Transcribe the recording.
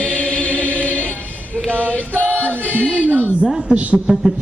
Сімейного затишку та тепла.